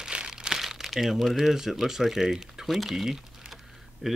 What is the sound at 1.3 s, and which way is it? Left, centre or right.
Speech, centre.